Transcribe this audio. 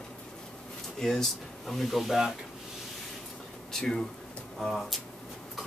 Is I'm going to go back to